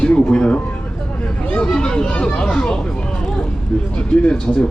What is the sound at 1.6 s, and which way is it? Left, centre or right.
Children playing, centre.